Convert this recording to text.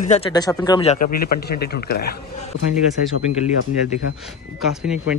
चड्डा shopping कर, मैं जाकर अपने लिए पैंट शंटे ढूंढ कर आया। तो फाइनली सारी शॉपिंग कर ली आपने यार देखा। काफ़ी ने एक पैंट।